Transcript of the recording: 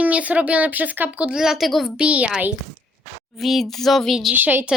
Jest robiony przez CapCut, dlatego wbijaj. Widzowie, dzisiaj.